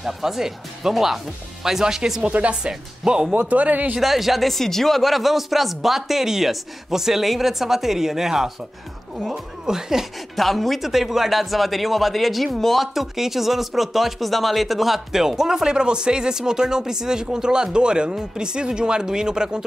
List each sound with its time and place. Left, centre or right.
0.0 s speech: centre
3.1 s speech: right
3.3 s a man's voice: right
4.0 s speech: centre
9.7 s speech: centre
10.3 s speech: centre